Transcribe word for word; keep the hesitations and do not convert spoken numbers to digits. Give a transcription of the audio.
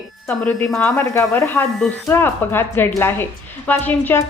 समृद्धी महामार्गावर हा दुसरा अपघात घडला आहे. वाशिमच्या.